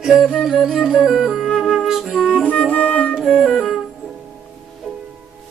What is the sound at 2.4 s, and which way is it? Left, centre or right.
Music, left.